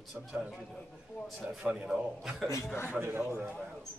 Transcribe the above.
Sometimes, you know, it's not funny at all. It's not funny at all around the house.